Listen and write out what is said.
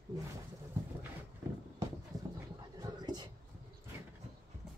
한번 가져가 볼 거예요. 계속 너무 가느라, 그치?